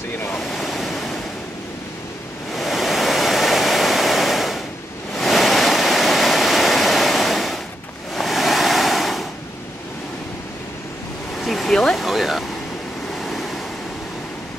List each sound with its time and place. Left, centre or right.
0.4 s waves: centre
2.5 s waterfall: centre
8.1 s waves: centre
11.3 s vehicle: centre
13.2 s waves: centre